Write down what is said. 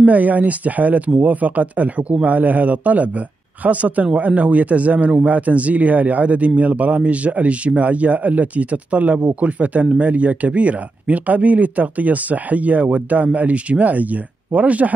مما يعني استحالة موافقة الحكومة على هذا الطلب، خاصة وأنه يتزامن مع تنزيلها لعدد من البرامج الاجتماعية التي تتطلب كلفة مالية كبيرة من قبيل التغطية الصحية والدعم الاجتماعي. ورجح.